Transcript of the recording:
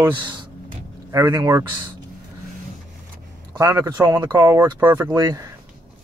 Everything works. Climate control on the car works perfectly.